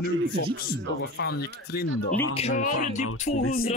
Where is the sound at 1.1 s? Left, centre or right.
Left.